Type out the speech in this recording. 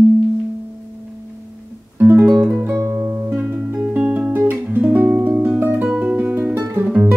(no speech)